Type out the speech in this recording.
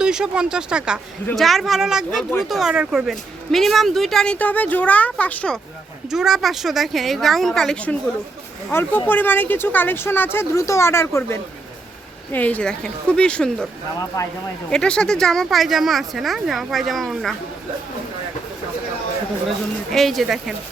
250 টাকা। যার ভালো লাগবে দ্রুত অর্ডার করবেন। মিনিমাম দুইটা নিতে হবে, জোড়া 500, জোড়া 500। দেখেন এই গাউন কালেকশনগুলো, অল্প পরিমাণে কিছু কালেকশন আছে, দ্রুত অর্ডার করবেন। এই যে দেখেন, খুবই সুন্দর। এটার সাথে জামা পায়জামা আছে না? জামা পায়জামা ওড়না। এই যে দেখেন।